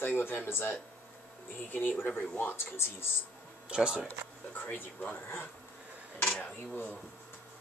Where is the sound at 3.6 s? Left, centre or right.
Centre.